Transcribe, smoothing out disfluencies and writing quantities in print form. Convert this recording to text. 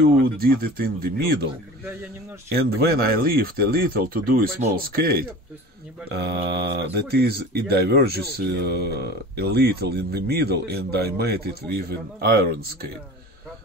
You did it in the middle. And when I lift a little to do a small skate, that is, it diverges a little in the middle, and I made it with an iron skate.